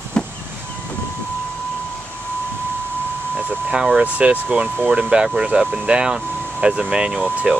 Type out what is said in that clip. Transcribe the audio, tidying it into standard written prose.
Has a power assist going forward and backwards, up and down. Has a manual tilt.